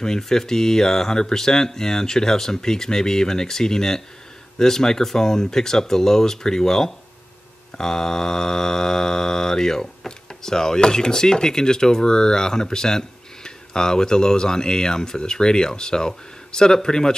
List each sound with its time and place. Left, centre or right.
0.2 s mantra: centre